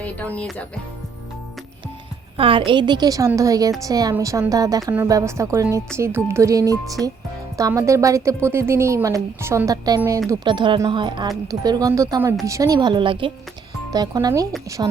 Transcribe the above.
এটাও নিয়ে যাবে। আর এই দিকে সন্ধ্যা হয়ে গেছে, আমি সন্ধ্যা দেখানোর ব্যবস্থা করে নিচ্ছি, ধূপ ধরিয়ে নিচ্ছি। তো আমাদের বাড়িতে প্রতিদিনই মানে সন্ধ্যার টাইমে ধূপটা ধরানো হয়, আর ধূপের গন্ধ তো আমার ভীষণই ভালো লাগে। তো এখন আমি।